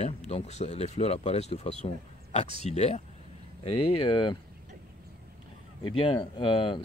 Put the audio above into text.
Donc les fleurs apparaissent de façon axillaire. Et eh bien,